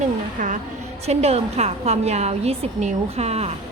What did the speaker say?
นึงนะคะ เช่นเดิมค่ะ ความยาว 20 นิ้วค่ะ